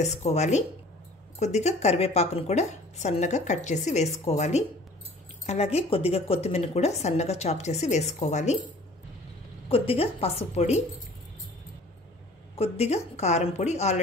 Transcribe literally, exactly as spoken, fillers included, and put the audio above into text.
వేసుకోవాలి. కొద్దిగా కరివేపాకును కూడా సన్నగా కట్ చేసి వేసుకోవాలి. అలాగే కొద్దిగా కొత్తిమీర కూడా సన్నగా చాప్ చేసి వేసుకోవాలి. కొద్దిగా పసుపు పొడి, కొద్దిగా కారం పొడి ఆల్రెడీ.